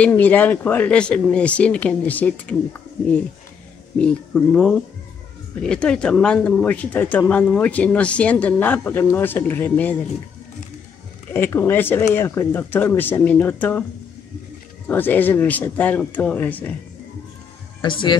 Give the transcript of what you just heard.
Y mirar cuál es el medicina que necesito mi pulmón. Porque estoy tomando mucho y no siento nada porque no es el remedio. Es con ese veía que el doctor me examinó todo. Entonces ellos me recetaron todo eso. Así es.